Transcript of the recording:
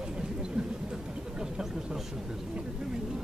Just help yourself to this.